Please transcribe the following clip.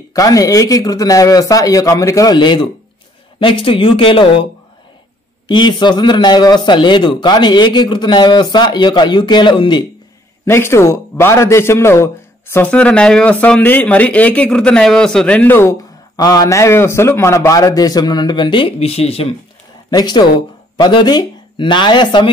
కానీ ఏకీకృత న్యాయ వ్యవస్థ ఈ యొక్క అమెరికాలో లేదు. నెక్స్ట్ యూకేలో ఈ స్వతంత్ర న్యాయ వ్యవస్థ లేదు, కానీ ఏకీకృత న్యాయ వ్యవస్థ ఈ యొక్క యూకేలో ఉంది. నెక్స్ట్ భారతదేశంలో స్వతంత్ర న్యాయ వ్యవస్థ ఉంది మరియు ఏకీకృత న్యాయ వ్యవస్థ, రెండు న్యాయ వ్యవస్థలు మన భారతదేశంలో ఉన్నటువంటి విశేషం. నెక్స్ట్ పదోది న్యాయ.